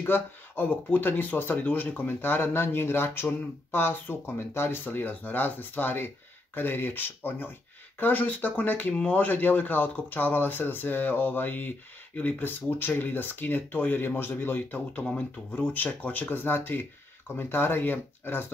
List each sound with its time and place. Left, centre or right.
0.0 s speech: left